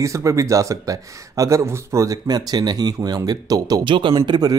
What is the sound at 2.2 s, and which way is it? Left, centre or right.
Speech, right.